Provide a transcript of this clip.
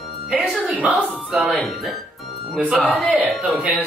編集の時マウス使わないんだよね。で、それで多分検